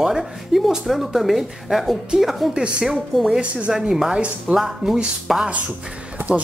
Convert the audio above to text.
E mostrando também o que aconteceu com esses animais lá no espaço. Nós